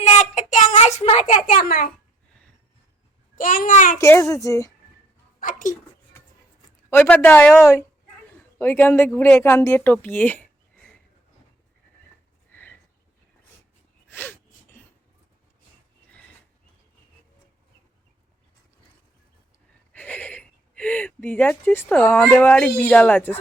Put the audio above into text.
একটা ট্যাঙাশ মাছ আছে আমার। ট্যাঙাশ। কে এসেছে? পাটি। ওই পার দেয়, ওইখান দিয়ে ঘুরে এখান দিয়ে টপিয়ে। দিয়ে যাচ্ছিস তো? আমাদের বাড়ি বিড়াল আছে।